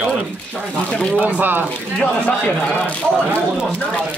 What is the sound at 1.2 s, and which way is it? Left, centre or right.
Speech, right.